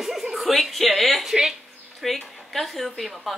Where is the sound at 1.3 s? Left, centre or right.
Centre.